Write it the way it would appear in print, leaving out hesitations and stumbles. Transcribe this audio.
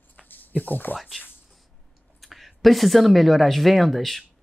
e concorde. Precisando melhorar as vendas?